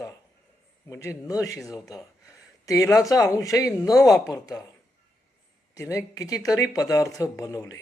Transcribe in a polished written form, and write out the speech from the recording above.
म्हणजे न शिजवता, तेलाचा अंशही न वापरता तिने कितीतरी पदार्थ बनवले.